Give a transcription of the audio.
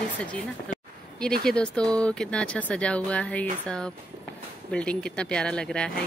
सजी ना। ये देखिए दोस्तों कितना अच्छा सजा हुआ है ये सब बिल्डिंग, कितना प्यारा लग रहा है।